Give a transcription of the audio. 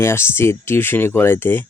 আসছি টিউশনি করাইতে।